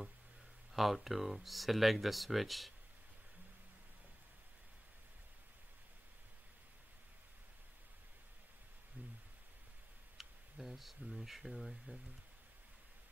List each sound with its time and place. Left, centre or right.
0.7 s speech: centre
10.1 s speech: centre